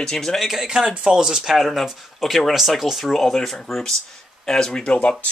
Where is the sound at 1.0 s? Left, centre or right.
Right.